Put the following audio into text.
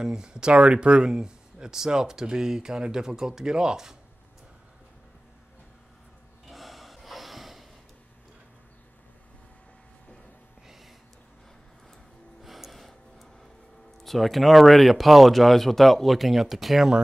And it's already proven itself to be kind of difficult to get off. So I can already apologize without looking at the camera.